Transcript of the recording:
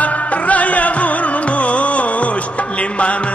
Karaya vurmuş limanı.